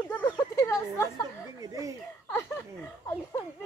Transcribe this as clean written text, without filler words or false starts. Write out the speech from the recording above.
Garrote na sa. Landog bing idi. Ang.